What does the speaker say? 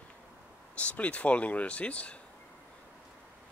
Split folding rear seats.